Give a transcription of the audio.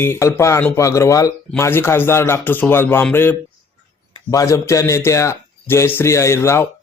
अल्पा अनुप अग्रवाल, माजी खासदार डॉक्टर सुभाष भामरे, भाजपच्या नेत्या जयश्री अहिरराव.